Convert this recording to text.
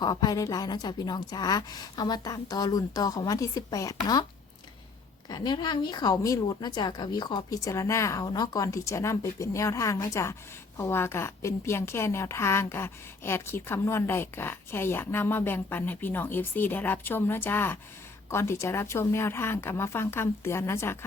ขออภัยหลายๆเนาะจ้ะพี่น้องจ้าเอามาตามต่อรุ่นต่อของวันที่ 18 เนาะ กะแนวทางมีเขามีหลุดเนาะจ้ะกะวิเคราะห์พิจารณาเอาเนาะก่อนที่จะนำไปเป็นแนวทางเนาะจ้ะเพราะว่ากะเป็นเพียงแค่แนวทางกะแอดคิดคำนวณได้กะแค่อยากนำมาแบ่งปันให้พี่น้อง FC ได้รับชมเนาะจ้าก่อนที่จะรับชมแนวทางกะมาฟังคำเตือนเนาะจ้ะ